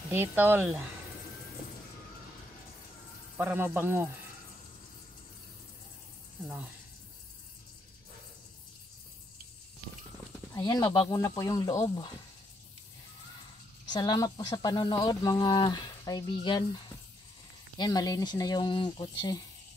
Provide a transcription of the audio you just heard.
Dettol. Para mabango. Ano. Ayan, mabango na po yung loob. Salamat po sa panonood, mga kaibigan. Ayan, malinis na yung kotse.